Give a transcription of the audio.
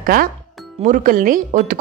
మురుకుల్ని ఒత్తుకు.